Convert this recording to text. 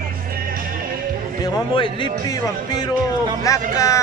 Mi homeboy Lipi, Vampiro, Flaca.